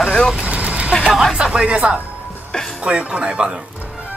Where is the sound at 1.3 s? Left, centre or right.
Centre.